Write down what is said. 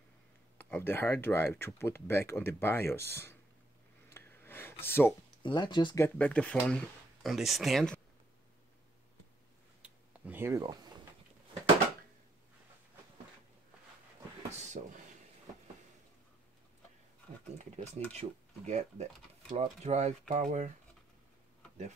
of the hard drive to put back on the BIOS. So let's just get back the phone on the stand. And here we go. So I think I just need to get the flop drive power, the